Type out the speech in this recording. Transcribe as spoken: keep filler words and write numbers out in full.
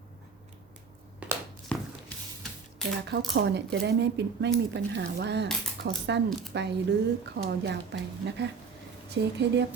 เวลาเข้าคอเนี่ยจะได้ไม่เป็นไม่มีปัญหาว่าคอสั้นไปหรือคอยาวไปนะคะ เช็คให้เรียบ